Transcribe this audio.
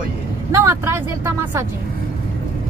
Não, atrás dele tá amassadinho.